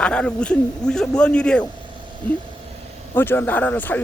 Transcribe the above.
나라를 무슨 위해서 뭔 일이에요? 응? 어쩌 나라를 살.